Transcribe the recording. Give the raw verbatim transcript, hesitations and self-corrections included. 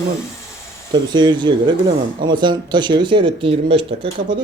Tabii seyirciye göre bilemem. Ama sen Taşev'i seyrettin yirmi beş dakika kapadın.